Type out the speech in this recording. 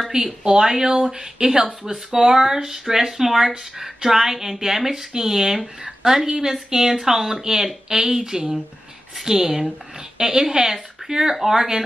Oil. It helps with scars, stretch marks, dry and damaged skin, uneven skin tone, and aging skin. And it has pure argan